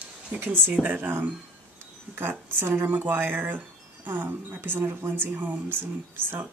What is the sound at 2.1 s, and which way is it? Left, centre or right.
Speech, right.